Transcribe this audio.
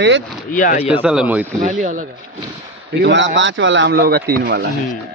Special है मोहित के लिए। तुम्हारा 5 वाला, हम लोगों का 3 वाला।